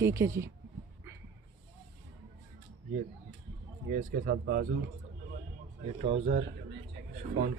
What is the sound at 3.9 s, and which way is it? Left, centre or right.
Speech, right.